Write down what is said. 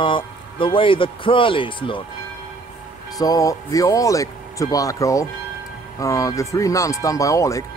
The way the curlies look. So the Orlik tobacco, the Three Nuns done by Orlik,